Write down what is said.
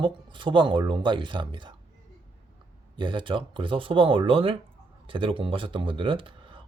소방원론과 유사합니다. 이해하셨죠? 그래서 소방원론을 제대로 공부하셨던 분들은